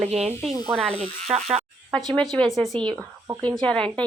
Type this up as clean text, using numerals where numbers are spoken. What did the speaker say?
ఏంటి ఇంకో 4 ఎక్స్ట్రా పచ్చిమిర్చి వేసేసి ఉక్కించారంటే.